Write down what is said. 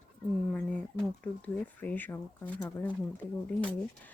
মানে মুখ টুক ধুয়ে ফ্রেশ হবো, কারণ সকালে ঘুম থেকে উঠেই আগে।